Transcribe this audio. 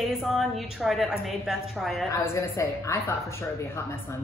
Saison, you tried it. I made Beth try it. I was gonna say, I thought for sure it would be a hot mess on